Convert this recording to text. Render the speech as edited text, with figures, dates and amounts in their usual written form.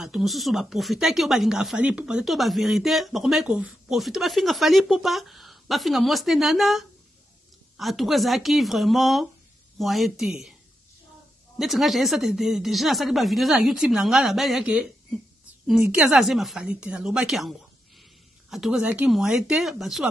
Bato mosusu baprofitaki oyo balingaka Fally Ipupa te to bavérité, bakomaki koprofite bafinga Fally Ipupa, bafinga mwasi te Nana. En tout cas ezalaki vraiment moyen te. Neti ngai jaesa te, déjà nasalaki bavideo eza na YouTube na ngai, nabali yake Niki aza azema Fally te, nalobaki yango. En tout cas ezalaki moyen te bato.